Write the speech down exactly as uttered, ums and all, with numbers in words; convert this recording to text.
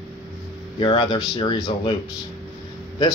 your other series of loops. This